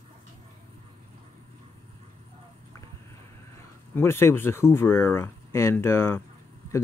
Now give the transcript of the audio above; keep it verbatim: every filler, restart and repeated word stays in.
I'm gonna say it was the Hoover era, and uh,